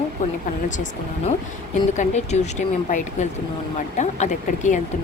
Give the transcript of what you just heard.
కొన్ని పనులు చేసుకున్నాను. ఎందుకంటే ట్యూస్డే మేము బయటకు వెళ్తున్నాం అనమాట. అది ఎక్కడికి వెళ్తున్నాం.